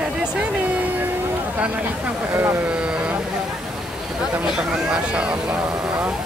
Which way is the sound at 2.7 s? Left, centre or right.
Centre.